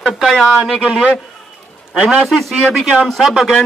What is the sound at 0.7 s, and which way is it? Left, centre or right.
Speech, centre.